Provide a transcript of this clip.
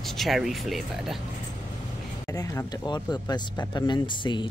It's cherry flavored. I have the all-purpose peppermint sage.